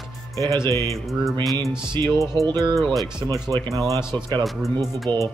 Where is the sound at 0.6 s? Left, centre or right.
Centre.